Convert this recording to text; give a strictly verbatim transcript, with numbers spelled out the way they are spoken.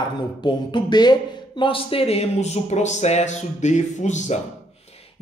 No ponto B, nós teremos o processo de fusão.